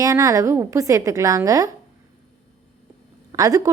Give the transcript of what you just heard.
தேவையான அளவு உப்பு சேர்த்துக்கலாங்க. அது.